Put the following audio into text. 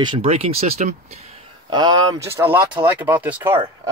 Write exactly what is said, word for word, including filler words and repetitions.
Braking system. Um, just a lot to like about this car.